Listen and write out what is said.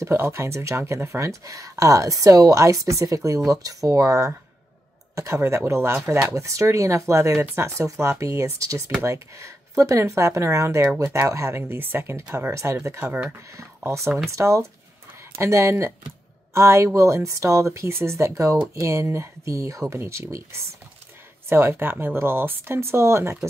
To put all kinds of junk in the front. So I specifically looked for a cover that would allow for that with sturdy enough leather that's not so floppy as to just be like flipping and flapping around there without having the second cover side of the cover also installed. And then I will install the pieces that go in the Hobonichi Weeks. So I've got my little stencil, and that goes